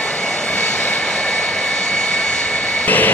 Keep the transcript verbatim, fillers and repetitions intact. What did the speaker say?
(no speech)